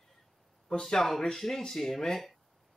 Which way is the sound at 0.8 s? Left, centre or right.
Left.